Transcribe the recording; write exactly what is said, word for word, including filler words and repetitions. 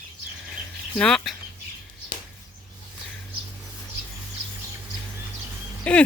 เนาะ